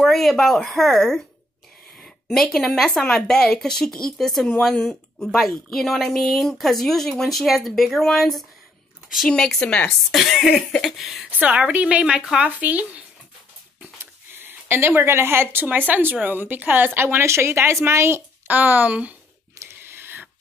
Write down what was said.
Worry about her making a mess on my bed because she can eat this in one bite. You know what I mean? Because usually when she has the bigger ones, she makes a mess. So I already made my coffee. And then we're going to head to my son's room because I want to show you guys my